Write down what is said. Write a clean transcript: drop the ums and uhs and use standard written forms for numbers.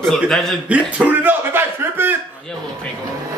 So that just he tooted up. Am I tripping? Oh, you have a little cake on.